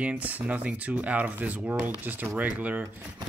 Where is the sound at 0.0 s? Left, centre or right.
Right.